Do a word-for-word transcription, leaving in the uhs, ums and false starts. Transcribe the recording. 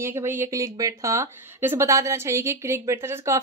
कि भाई ये क्लिक बेट था, जैसे बता देना चाहिए कि क्लिक बेट था। जैसे काफी।